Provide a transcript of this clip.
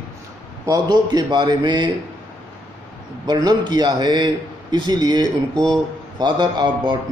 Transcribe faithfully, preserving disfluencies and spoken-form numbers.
पौधों के बारे में वर्णन किया है, इसीलिए उनको father of botany.